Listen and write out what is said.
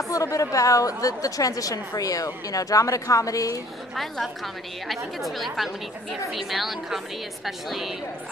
A little bit about the transition for you, you know, drama to comedy. I love comedy. I think it's really fun when you can be a female in comedy, especially.